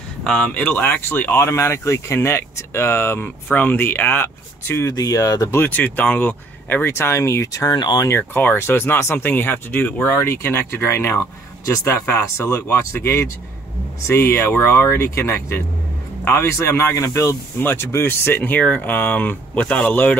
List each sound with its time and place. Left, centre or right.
0.2 s speech: centre; by 4.8 s left
4.9 s speech: left
5.7 s speech: left
6.9 s speech: left
7.7 s speech: left
8.1 s speech: left
17.6 s speech: left